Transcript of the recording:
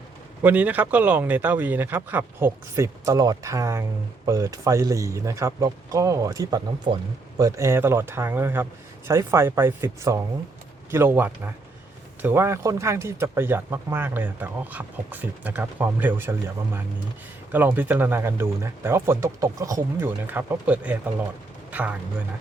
วันนี้นะครับก็ลอง Neta V นะครับขับ 60 ตลอดทางเปิดไฟหรี่นะครับ แล้วก็ที่ปัดน้ำฝนเปิดแอร์ตลอดทางแล้วนะครับ ใช้ไฟไป 12 กิโลวัตต์นะ ถือว่าค่อนข้างที่จะประหยัดมาก ๆ เลย แต่ก็ขับ 60 นะครับ ความเร็วเฉลี่ยประมาณนี้ ก็ลองพิจารณากันดูนะ แต่ว่าฝนตก ๆ ก็คุ้มอยู่นะครับ เพราะเปิดแอร์ตลอดทางด้วยนะ